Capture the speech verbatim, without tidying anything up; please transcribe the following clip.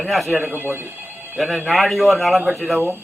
சன்னியாசி எடுக்கும்போது என்னை நாடியோர் நலம் பெற்றிடவும்.